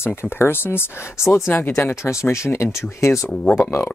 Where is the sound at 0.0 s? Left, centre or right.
Left.